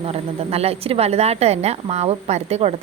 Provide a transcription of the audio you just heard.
പറയുന്നത്. നല്ല ഇച്ചിരി വലുതായിട്ട് തന്നെ മാവ് പരത്തി കൊടുത്താൽ.